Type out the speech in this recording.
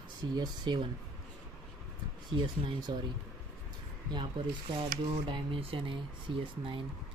CS7, CS9 sorry. यहाँ पर इसका जो डायमेंशन है CS9।